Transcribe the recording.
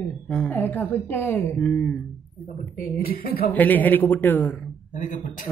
Helikopter. Helikopter. Helikopter.